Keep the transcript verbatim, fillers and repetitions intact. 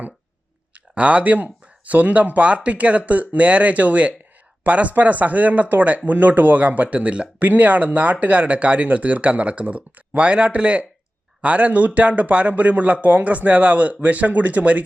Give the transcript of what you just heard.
ആദ്യം സ്വന്തം പാർട്ടിക്കകത്ത് നേരെ ചൊവ്വെ പരസ്പര സഹകരണത്തോടെ മുന്നോട്ട് പോകാൻ പറ്റുന്നില്ല. പിന്നെയാണ് നാട്ടുകാരുടെ കാര്യങ്ങൾ തീർക്കാൻ നടക്കുന്നത്. വയനാട്ടിലെ അരനൂറ്റാണ്ട് പാരമ്പര്യമുള്ള കോൺഗ്രസ് നേതാവ് വിഷം കുടിച്ച് മരി.